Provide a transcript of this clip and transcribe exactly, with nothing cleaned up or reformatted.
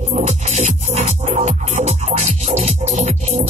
(no speech)